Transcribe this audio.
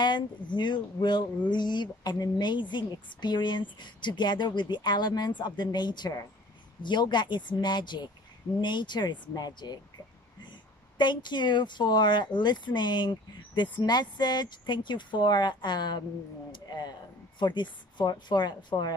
And you will live an amazing experience together with the elements of the nature. Yoga is magic. Nature is magic. Thank you for listening this message. Thank you for